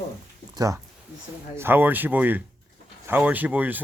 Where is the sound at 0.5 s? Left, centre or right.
Centre.